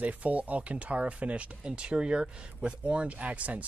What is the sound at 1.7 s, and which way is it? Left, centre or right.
Speech, right.